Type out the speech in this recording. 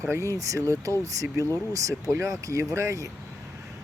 Українці, литовці, білоруси, поляки, євреї.